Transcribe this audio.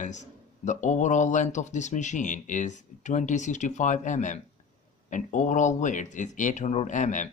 The overall length of this machine is 2065 mm and overall width is 800 mm.